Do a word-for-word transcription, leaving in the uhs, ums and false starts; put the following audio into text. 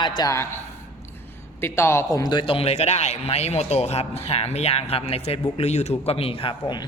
จะ ติดต่อผมโดยตรงเลยก็ได้ไมโมโตครับ หาไม่ยากครับใน Facebook หรือ YouTube ก็มีครับผม